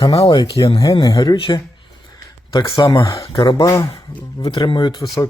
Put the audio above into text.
Канали, які ангени, горючі. Так само короба витримують високі.